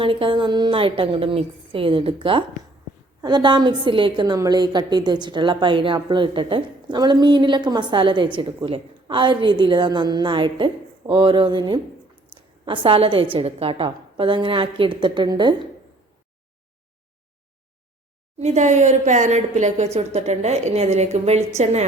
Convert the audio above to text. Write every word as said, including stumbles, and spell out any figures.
കാണിക്കാതെ നന്നായിട്ട് അങ്ങോട്ട് മിക്സ് ചെയ്തെടുക്കുക. എന്നിട്ട് ആ മിക്സിലേക്ക് നമ്മൾ ഈ കട്ട് ചെയ്ത് വെച്ചിട്ടുള്ള പൈനാപ്പിൾ ഇട്ടിട്ട് നമ്മൾ മീനിലൊക്കെ മസാല തേച്ചെടുക്കൂലേ, ആ ഒരു രീതിയിൽ നന്നായിട്ട് ഓരോന്നിനും മസാല തേച്ചെടുക്കുക കേട്ടോ. അപ്പോൾ അതങ്ങനെ ആക്കി എടുത്തിട്ടുണ്ട്. ഇനി ഇതായി ഒരു പാൻ അടുപ്പിലേക്ക് വെച്ച് കൊടുത്തിട്ടുണ്ട്. ഇനി അതിലേക്ക് വെളിച്ചെണ്ണ.